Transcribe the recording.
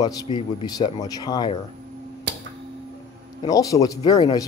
Speed would be set much higher. And also what's very nice